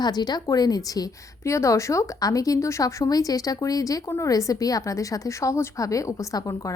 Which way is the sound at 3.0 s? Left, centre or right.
Left.